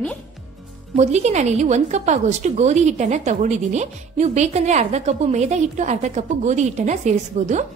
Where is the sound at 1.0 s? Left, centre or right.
Right.